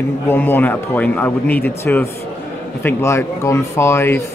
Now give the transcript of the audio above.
1-1 at a point. I would needed to have, I think, like gone 5.